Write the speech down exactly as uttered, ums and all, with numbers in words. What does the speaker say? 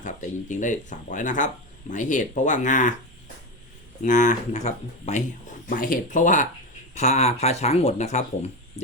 ครับ แต่จริงๆได้สามร้อยนะครับ หมายเหตุเพราะว่างา งานะครับ หมายหมายเหตุเพราะว่าพาพาช้างหมดนะครับผม